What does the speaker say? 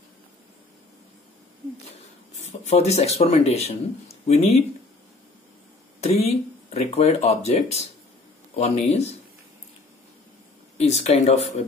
For this experimentation, we need three required objects. One is kind of a